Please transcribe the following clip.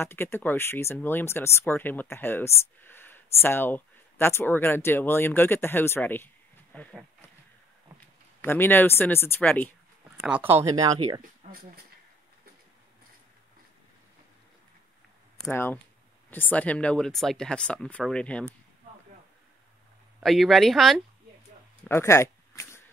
To get the groceries, and William's going to squirt him with the hose. So that's what we're going to do. William, go get the hose ready. Okay. Let me know as soon as it's ready, and I'll call him out here. Okay. So just let him know what it's like to have something thrown at him. Are you ready, hon? Yeah, go. Okay.